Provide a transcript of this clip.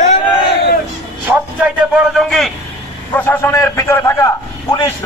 সবচাইতে বড় জঙ্গি প্রশাসনের ভিতরে থাকা পুলিশ।